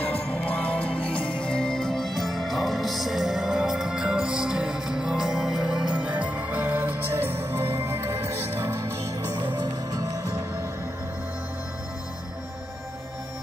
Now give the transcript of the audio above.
Don't wanna leave it. On the sail off the coast every morning, remember the tale of the ghost on the shore.